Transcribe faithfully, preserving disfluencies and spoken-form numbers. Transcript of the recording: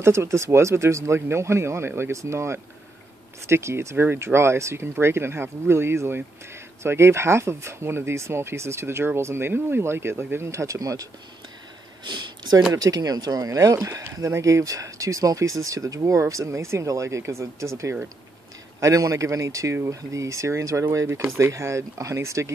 That's what this was, but there's like no honey on it. Like, it's not sticky. It's very dry, so you can break it in half really easily. So I gave half of one of these small pieces to the gerbils, and they didn't really like it. Like, they didn't touch it much. So I ended up taking it and throwing it out. And then I gave two small pieces to the dwarfs, and they seemed to like it because it disappeared. I didn't want to give any to the Syrians right away because they had a honey sticky.